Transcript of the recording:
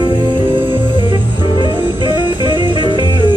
(no speech)